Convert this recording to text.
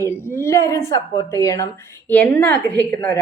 എല്ലാവരും സപ്പോർട്ട് ചെയ്യണം എന്നാഗ്രഹിക്കുന്ന.